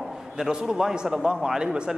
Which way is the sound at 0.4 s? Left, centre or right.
Centre.